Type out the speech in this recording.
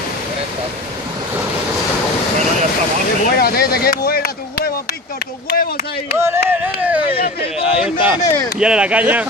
Bueno, ya estamos. Qué buena, Tete, qué buena, tus huevos, Víctor, tus huevos ahí. ¡Ole, nene! Ahí está. Píllale la caña.